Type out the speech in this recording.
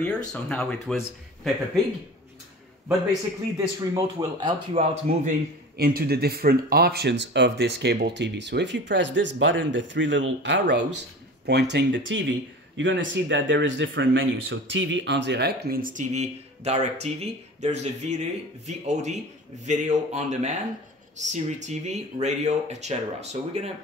So now it was Peppa Pig. But basically this remote will help you out moving into the different options of this cable TV. So if you press this button, the three little arrows pointing the TV, you're gonna see that there is different menus. So TV en direct means TV, direct TV. There's the VOD, video on demand, Siri TV, radio, etc. So we're gonna